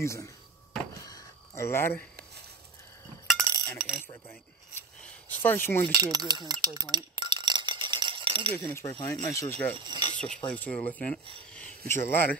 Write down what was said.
Using a lighter and a can of spray paint. So first you want to get you a good can of spray paint. A good can of spray paint. Make sure it's got some spray still left in it. Get you a lighter.